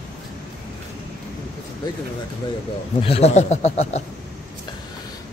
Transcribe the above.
Put some bacon on that conveyor belt.